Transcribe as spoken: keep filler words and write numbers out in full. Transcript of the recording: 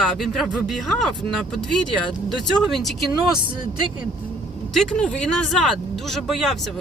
Він прям вибігав на подвір'я. До цього він тільки нос тик- тикнув і назад. Дуже боявся.